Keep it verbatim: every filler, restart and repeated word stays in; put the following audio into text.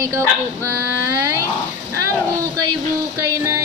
Ikaw, Bukay. Ang bukay-bukay na.